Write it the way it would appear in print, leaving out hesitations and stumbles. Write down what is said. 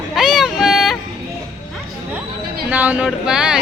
ಅಯ್ಯಮ್ಮ, ನಾವು ನೋಡಪ್ಪ.